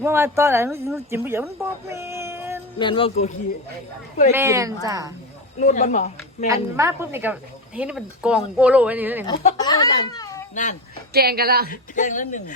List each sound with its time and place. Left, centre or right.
0.0 s speech: centre
2.7 s speech: centre
4.4 s a woman's voice: centre
5.5 s speech: left
6.5 s a woman's voice: centre
9.2 s speech: left
10.5 s speech: left
11.1 s a woman's voice: right
11.7 s speech: left